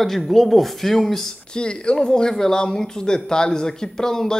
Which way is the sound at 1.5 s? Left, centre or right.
Left.